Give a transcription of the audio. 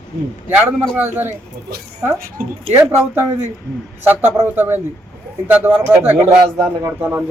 ఏడుంది మన రాజధాని? ఏం ప్రభుత్వం ఇది? సత్తా ప్రభుత్వం ఏంది? ఇంత అంటే మూడు రాజధానులు కడతానని.